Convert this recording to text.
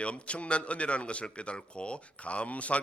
엄청난 은혜라는 것을 깨닫고 감사.